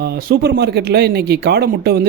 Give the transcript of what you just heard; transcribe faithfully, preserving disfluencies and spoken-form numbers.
Super மார்க்கெட்டில் இன்றைக்கி காடை முட்டை வந்து.